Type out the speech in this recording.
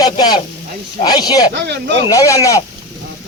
70, 80, 99.